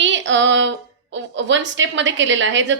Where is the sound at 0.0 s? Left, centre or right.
Right.